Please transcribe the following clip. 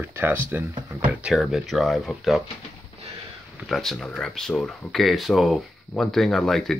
Testing. I've got a Terabit drive hooked up, but that's another episode. Okay, so one thing I'd like to